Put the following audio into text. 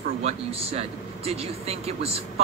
For what you said. Did you think it was